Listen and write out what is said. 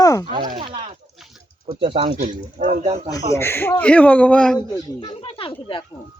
হ্যাঁ। করছে স্নান করবো, বললাম, যান স্নান করে আসুন। হে ভগবান। ওই যে। স্নান করবে এখন।